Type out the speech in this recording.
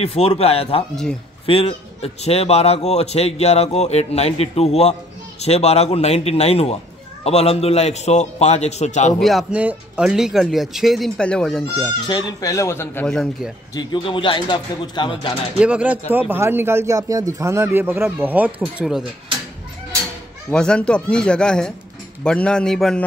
4 पे आया था जी। फिर 6/12 को, 6/11 को 92 हुआ, 6/12 को 99 हुआ। अब अल्हम्दुलिल्लाह 105 104 वो भी आपने अर्ली कर लिया, 6 दिन पहले वजन किया आपने। 6 दिन पहले वजन किया जी, क्योंकि मुझे आइंदा हफ्ते कुछ काम जाना है। ये बकरा थोड़ा बाहर निकाल के आप यहाँ दिखाना भी है, बकरा बहुत खूबसूरत है। वज़न तो अपनी जगह है, बढ़ना नहीं बढ़ना।